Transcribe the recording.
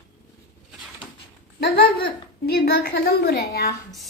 Baba, bir bakalım buraya.